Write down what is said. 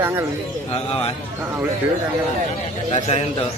Angel iki. Heeh, Mas. Heeh, golek dhewe angel. Rasanya untuk.